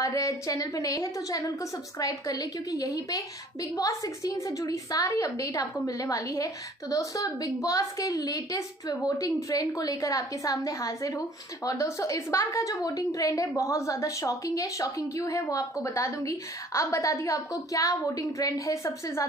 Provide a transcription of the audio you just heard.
और चैनल पे नए हैं तो चैनल को सब्सक्राइब कर ले, क्योंकि यहीं पे बिग बॉस 16 से जुड़ी सारी अपडेट आपको मिलने वाली है। तो दोस्तों, बिग बॉस के latest voting trend को लेकर आपके सामने हाजिर हूँ। और दोस्तों, इस बार का जो वोटिंग ट्रेंड है बहुत ज़्यादा शॉकिंग है। शॉकिंग क्यों है वो आपको बता दूंगी। अब बता दी आपको क्या वोटिंग ट्रेंड है। सबसे ज़्यादा